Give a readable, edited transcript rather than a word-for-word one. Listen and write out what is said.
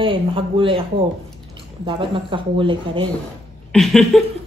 Eh, makagulay ako. Dapat magkakulay ka rin.